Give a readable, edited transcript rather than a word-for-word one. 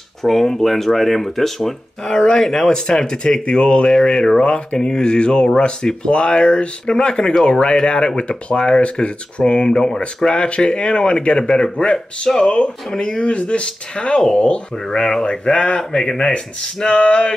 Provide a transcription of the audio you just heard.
Chrome blends right in with this one. All right, now it's time to take the old aerator off. Gonna use these old rusty pliers, but I'm not gonna go right at it with the pliers because it's chrome, don't wanna scratch it, and I wanna get a better grip. So I'm gonna use this towel, put it around it like that, make it nice and snug.